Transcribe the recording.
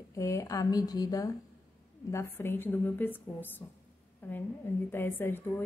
É a medida da frente do meu pescoço. Tá vendo? Onde tá essas